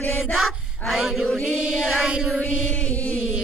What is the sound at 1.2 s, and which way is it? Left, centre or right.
A capella, left.